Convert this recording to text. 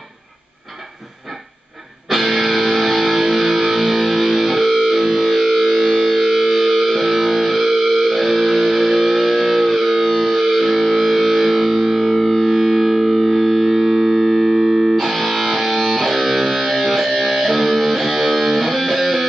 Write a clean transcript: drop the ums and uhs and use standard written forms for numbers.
(no speech)